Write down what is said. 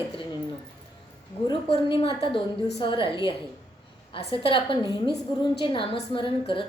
मैत्रिणींनो, गुरुपौर्णिमा आता 2 दिवसावर आली आहे. असं तर आपण नेहमीच गुरूंचे नामस्मरण करत.